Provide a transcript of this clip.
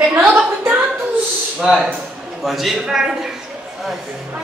Fernanda, cuidado! Vai. Pode ir? Vai.